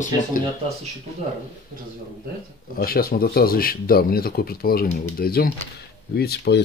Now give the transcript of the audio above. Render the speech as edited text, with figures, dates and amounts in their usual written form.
Сейчас у меня таз еще туда развернут, да? Это? А сейчас мы до таза еще... Да, у меня такое предположение. Вот дойдем. Видите, по